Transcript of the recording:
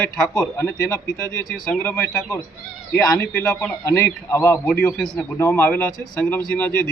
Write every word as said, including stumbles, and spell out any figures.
ઠાકોર અને તેના પિતા જે છે સંગ્રામભાઈ ઠાકોર, એ આની પહેલાં પણ અનેક આવા બોડી ઓફેન્સના ગુનાઓમાં આવેલા છે. સંગ્રામસિંહના જે.